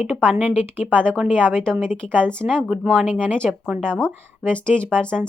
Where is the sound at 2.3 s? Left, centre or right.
Centre.